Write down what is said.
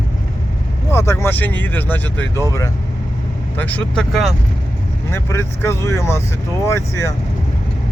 Ну, а так в машині їдеш, значить, то й добре. Так що така непредсказуема ситуація.